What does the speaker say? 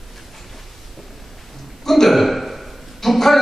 근데 북한의